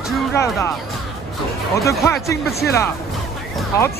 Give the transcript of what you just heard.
猪肉的，我都快进不去了，好。